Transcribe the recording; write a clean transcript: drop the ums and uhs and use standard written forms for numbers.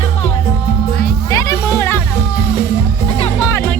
ເດ້ ໄດ້ມືແລ້ວນະ ເຈົ້າປ້ອນບາງ